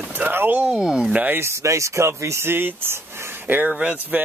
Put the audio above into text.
Oh, nice, nice comfy seats. Air vents back.